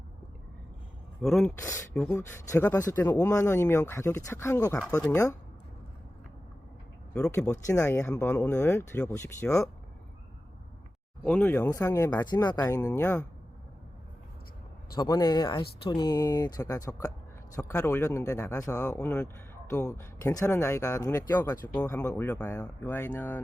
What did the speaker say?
요거 제가 봤을 때는 5만원이면 가격이 착한 것 같거든요. 요렇게 멋진 아이 한번 오늘 들여보십시오. 오늘 영상의 마지막 아이는요, 저번에 알스톤이 제가 적화를 올렸는데 나가서 오늘 또 괜찮은 아이가 눈에 띄어가지고 한번 올려봐요. 이 아이는.